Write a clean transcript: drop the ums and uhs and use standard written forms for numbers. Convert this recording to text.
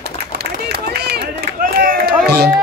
അല്ല.